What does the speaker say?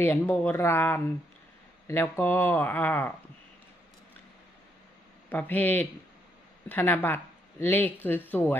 รียญโบราณ แล้วก็ ประเภท ธนบัตรเลขสวย